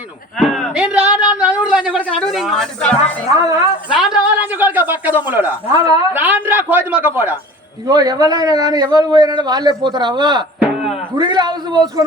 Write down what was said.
నేను రాను రాను లంచ కొడుకు అడుగు నేను. రావా? రాను రా లంచ కొడుక పక్క దొమ్మలోడా. రావా? రాను రా కోతి మొక్క పోడా. ఇగో ఎవరైనా కానీ ఎవరు పోయినా వాళ్ళే పోతారు అవ్వా. గురిగిలో హౌస్ పోసుకొని.